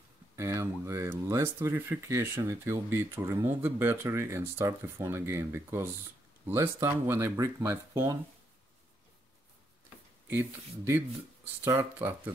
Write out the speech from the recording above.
And the last verification, it will be to remove the battery and start the phone again, because last time when I bricked my phone, it did start after